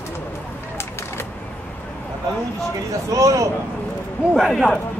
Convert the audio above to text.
Guarda l'11 che lì da solo. Bella!